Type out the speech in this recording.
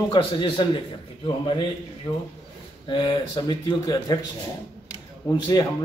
का सजेशन लेकर के जो हमारे जो समितियों के अध्यक्ष हैं उनसे हम।